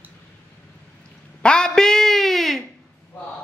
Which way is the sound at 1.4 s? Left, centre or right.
Centre.